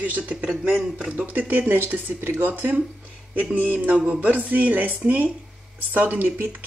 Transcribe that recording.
Виждате пред мен продуктите. Днес ще си приготвим едни много бързи, лесни содени питки.